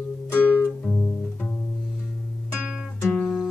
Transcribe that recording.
(no speech)